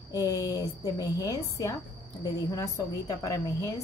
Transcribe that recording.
De emergencia. Le dije una soguita para emergencia.